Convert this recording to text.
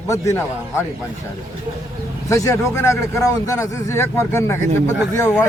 બધી ના 5.5 5.5 સસિયા ઠોકીને આગળ કરાવો ને તેના સસિયા એકવાર કરી નાખે એટલે બધું જે.